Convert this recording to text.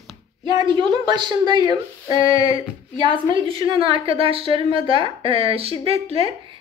Yani yolun başındayım. Yazmayı düşünen arkadaşlarıma da şiddetle